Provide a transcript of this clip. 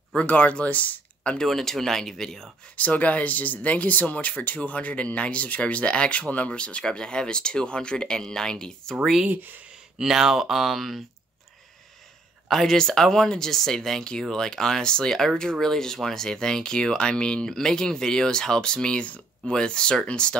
Regardless, I'm doing a 290 video. So guys, just thank you so much for 290 subscribers. The actual number of subscribers I have is 293. Now, I want to just say thank you. Like, honestly, I really just want to say thank you. I mean, making videos helps me with certain stuff.